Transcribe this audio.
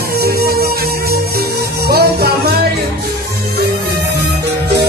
Compa Mario.